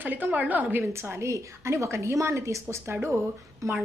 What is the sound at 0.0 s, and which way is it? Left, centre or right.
A woman's voice, right.